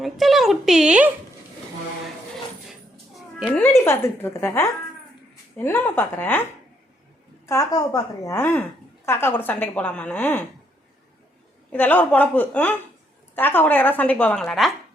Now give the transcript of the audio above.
குட்டி, என்னடி பார்த்துக்கிட்டு இருக்கிற? என்னம்மா பார்க்குற? காக்காவை பார்க்குறியா? காக்கா கூட சண்டைக்கு போகலாமான்னு? இதெல்லாம் ஒரு பொழப்பு. ம், காக்கா கூட யாராவது சண்டைக்கு போவாங்களாடா?